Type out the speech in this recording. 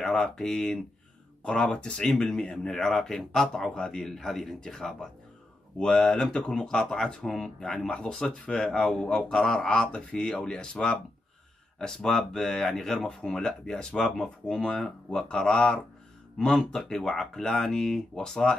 العراقيين قرابة 90% من العراقيين قاطعوا هذه الانتخابات، ولم تكن مقاطعتهم يعني محض صدفة أو قرار عاطفي أو لأسباب يعني غير مفهومة، لا، بأسباب مفهومة وقرار منطقي وعقلاني وصائب.